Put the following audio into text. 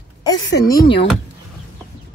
Ese niño.